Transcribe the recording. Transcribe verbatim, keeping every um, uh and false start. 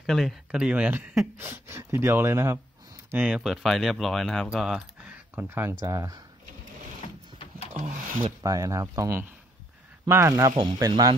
ก็เลยก็ดีเหมือนกัน ทีเดียวเลยนะครับ นี่เปิดไฟเรียบร้อยนะครับ ก็ค่อนข้างจะ มืดไปนะครับ ต้อง ม่านนะครับผมเป็นม่าน